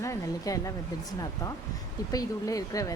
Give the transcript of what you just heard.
நெல்லிக்காய் எல்லாம் வெந்துடுச்சுன்னு அர்த்தம். இப்போ இது உள்ளே இருக்கிற